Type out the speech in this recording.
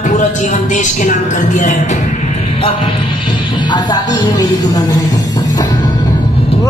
पूरा जीवन देश के नाम कर दिया है। अब आज़ादी ही मेरी दुल्हन है।